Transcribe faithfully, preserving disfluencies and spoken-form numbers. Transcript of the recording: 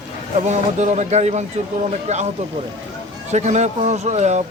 এবং আমাদের অনেক গাড়ি ভাঙচুর করে, অনেককে আহত করে। সেখানে প্রশাসন।